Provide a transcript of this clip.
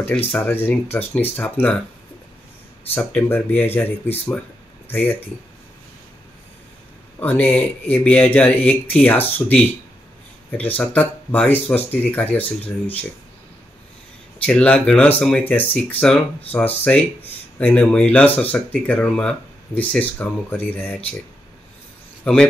પટેલ સાર્વજનિક ટ્રસ્ટની સ્થાપના સપ્ટેમ્બર 2021માં થઈ હતી અને એ 2001થી આજ સુધી, એટલે સતત 22 વર્ષથી કાર્યશીલ રહ્યું છે. છેલ્લા ઘણા સમયથી શિક્ષણ, સ્વાસ્થ્ય અને મહિલા સશક્તિકરણમાં વિશેષ કામો કરી રહ્યા છે. અમે.